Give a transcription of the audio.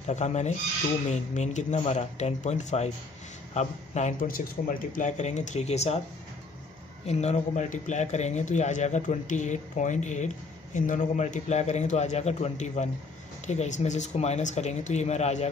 रखा मैंने 2 main, main कितना हमारा 10.5। अब 9.6 को मल्टीप्लाई करेंगे 3 के साथ, इन दोनों को मल्टीप्लाई करेंगे तो ये आ जाएगा 28.8, इन दोनों को मल्टीप्लाई करेंगे तो आ जाएगा 21, ठीक है। इसमें से इसको माइनस करेंगे तो ये हमारा आ जाएगा।